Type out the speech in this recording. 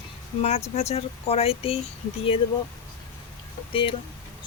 মাছ ভাজার কড়াইতেই দিয়ে দেবো তেল।